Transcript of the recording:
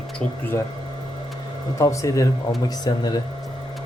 Çok güzel. Ben tavsiye ederim almak isteyenlere.